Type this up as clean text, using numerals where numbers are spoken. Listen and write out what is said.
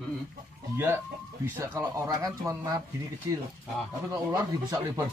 Dia bisa, kalau orang kan cuma maaf gini kecil, tapi kalau ular dia bisa lebar.